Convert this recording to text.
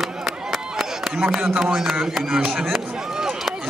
Il manquait notamment une chaînette.